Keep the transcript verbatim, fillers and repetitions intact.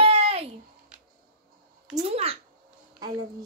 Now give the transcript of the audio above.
Hey! Mwah. I love you.